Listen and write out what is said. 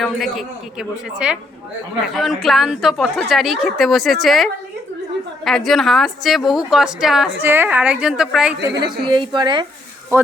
কে কে কে বসেছে। একজন ক্লান্ত পথচারী খেতে বসেছে, একজন হাসছে, বহু কষ্টে হাসছে, আর একজন তো প্রায় টেবিলে শুয়েই পড়ে। ও।